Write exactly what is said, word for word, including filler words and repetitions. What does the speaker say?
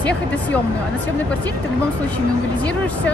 Ехать на съемную. А на съемной квартире ты в любом случае не легализируешься.